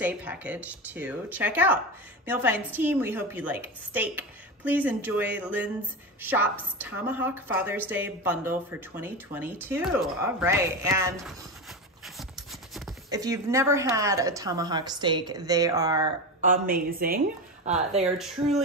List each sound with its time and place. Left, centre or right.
0.0 s speech: centre
13.1 s speech: centre
16.4 s a woman's voice: right
18.1 s speech: centre